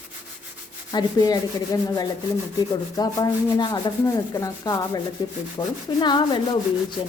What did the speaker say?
അരിപ്പ ഇടയ്ക്കിടയ്ക്ക് ഒന്ന് വെള്ളത്തിൽ മുക്കി കൊടുക്കുക. അപ്പോൾ ഇങ്ങനെ അടർന്ന് നിൽക്കണമൊക്കെ ആ വെള്ളത്തിൽ പോയിക്കോളും. പിന്നെ ആ വെള്ളം ഉപയോഗിച്ച്.